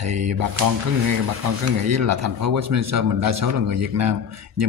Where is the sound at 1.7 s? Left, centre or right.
Right.